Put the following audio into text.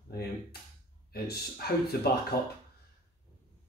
It's how to back up.